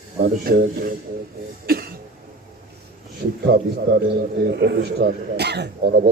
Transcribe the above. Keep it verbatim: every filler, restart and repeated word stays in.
মানুষের শিক্ষা বিস্তারে যে প্রতিষ্ঠান।